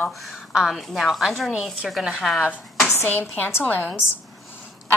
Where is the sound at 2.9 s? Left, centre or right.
Left.